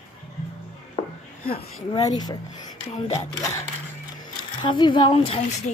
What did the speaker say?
You ready for Mom, Dad? Yeah. Happy Valentine's Day.